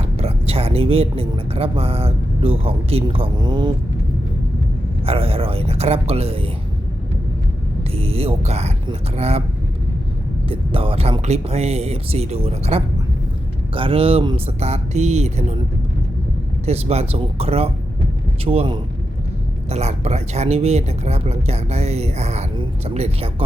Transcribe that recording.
ประชานิเวศ1นะครับ มาดูของกินของ อร่อยๆนะครับก็เลย ถือโอกาสนะครับ ติดต่อทำคลิปให้ FC ดูนะครับ ก็เริ่มสตาร์ทที่ถนน เทศบาลสงเคราะห์ ช่วง ตลาดประชานิเวศนะครับ หลังจากได้อาหารสำเร็จแล้วก็